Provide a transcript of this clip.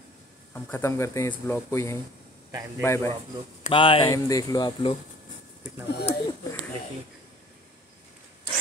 हम ख़त्म करते हैं इस ब्लॉग को यहीं। Bye bye. आप लोग बाय। टाइम देख लो आप लोग कितना हुआ देखिए।